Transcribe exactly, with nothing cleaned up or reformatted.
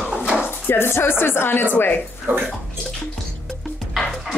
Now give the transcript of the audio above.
Yeah, the toast is on its way. Okay.